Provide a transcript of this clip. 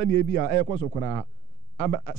Deɛ bi a ɛrekɔ so koraa.